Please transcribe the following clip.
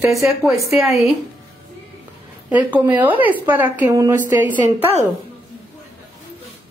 Usted se acueste ahí. El comedor es para que uno esté ahí sentado.